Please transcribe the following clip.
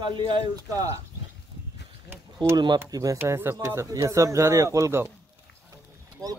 लिया है उसका। फुल माप की भैंसा है सबके सब। ये सब जा रही है कोलगांव।